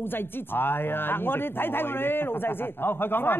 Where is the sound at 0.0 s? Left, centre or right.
Left.